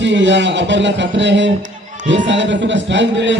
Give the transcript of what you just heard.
या अमरला खतरे आहे हे सांगत असताना स्ट्राईक दिले.